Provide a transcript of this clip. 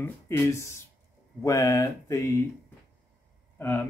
Is where the